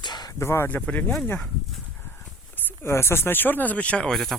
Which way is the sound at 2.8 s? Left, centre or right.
Left.